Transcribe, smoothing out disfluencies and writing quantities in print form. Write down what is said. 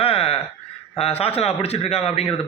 சாச்சனா பிடிச்சிட்டு இருக்காங்க அப்படிங்கிறது.